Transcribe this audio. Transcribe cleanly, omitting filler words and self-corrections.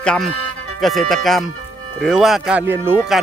กรรมเกษตรกรรม หรือว่าการเรียนรู้การ